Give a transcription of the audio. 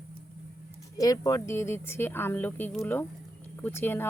এরপর দিয়ে দিচ্ছি আমলকিগুলো কুচিয়ে নেওয়া।